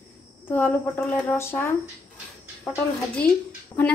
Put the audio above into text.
তো আলু পটলের রসা, পটল ভাজি। ওখানে।